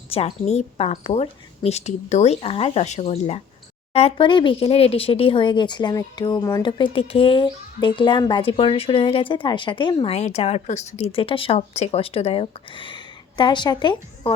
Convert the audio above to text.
চাটনি, পাঁপড়, মিষ্টির দই আর রসগোল্লা। তারপরে বিকেলে রেডি সেডি হয়ে গেছিলাম একটু মণ্ডপের দিকে। দেখলাম বাজি পোড়ানো শুরু হয়ে গেছে, তার সাথে মায়ের যাওয়ার প্রস্তুতি, যেটা সবচেয়ে কষ্টদায়ক। তার সাথে।